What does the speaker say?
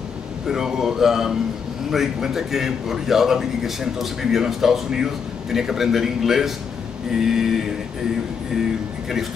Pero me di cuenta que, bueno, ya ahora en ese entonces vivía en los Estados Unidos, tenía que aprender inglés y quería.